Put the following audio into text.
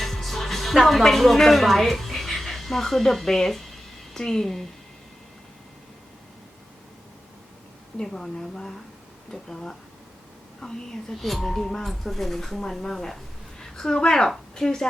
จับน้องรวมกันไว้ มาคือ the best จริง เดี๋ยวบอกนะว่าจบแล้วอะเอาเฮีย stage นี้ดีมาก stage นี้คือมันมากเลยอะคือไม่หรอกคือ